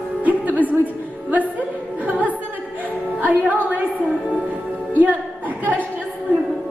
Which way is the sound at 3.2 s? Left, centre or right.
Right.